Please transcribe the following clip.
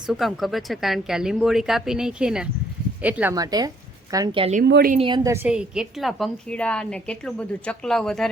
શું કામ ખબર છે? કારણ કે આ લીંબોળી કાપી નાખી ને એટલા માટે, કારણ કે આ લીંબોળીની અંદર છે એ કેટલા પંખીડા અને કેટલું બધું ચકલા વધારે.